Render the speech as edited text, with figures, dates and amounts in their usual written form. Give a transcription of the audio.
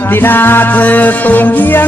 ดีนาเธอสูงเยี่ยง